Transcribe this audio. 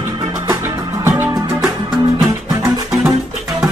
(no speech)